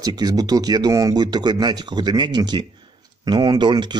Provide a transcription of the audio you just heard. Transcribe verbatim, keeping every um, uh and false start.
Из бутылки, я думал, он будет такой, знаете, какой-то мягенький, но он довольно-таки.